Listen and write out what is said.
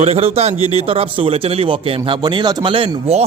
วัสดีครับทุกท่านยินดีต้อนรับสู่ Legendary War Game ครับ วันนี้เราจะมาเล่น War.